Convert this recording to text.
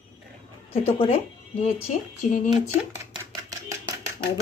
থেতো করে নিয়েছি, চিনি নিয়েছি।